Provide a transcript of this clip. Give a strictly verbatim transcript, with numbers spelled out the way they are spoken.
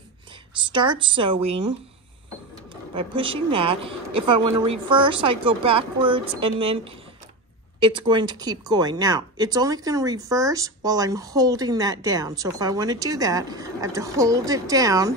Start sewing by pushing that. If I want to reverse, I go backwards and then it's going to keep going. Now, it's only going to reverse while I'm holding that down. So if I want to do that, I have to hold it down.